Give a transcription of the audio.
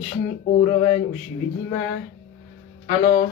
Úroveň už ji vidíme. Ano.